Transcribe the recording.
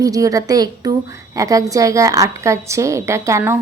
ভিডিওটাতে একটু এক এক জায়গায় আটকাচ্ছে, এটা কেন?